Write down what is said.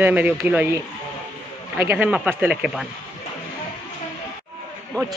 De medio kilo allí. Hay que hacer más pasteles que pan. Mochi.